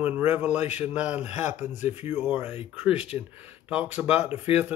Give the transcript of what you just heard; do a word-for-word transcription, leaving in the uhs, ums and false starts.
When Revelation nine happens, if you are a Christian. Talks about the fifth